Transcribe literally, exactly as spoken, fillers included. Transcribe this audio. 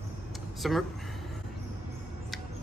Some.